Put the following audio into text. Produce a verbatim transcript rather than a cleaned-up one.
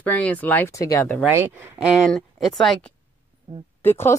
Experience life together, right? And it's like the closer